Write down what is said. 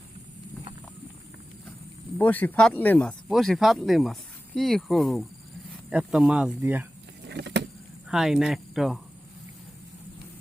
বসি ফাতলে মাছ, বসি ফাতলে মাছ, কি করুম এত মাছ দিয়া খাই না একটা।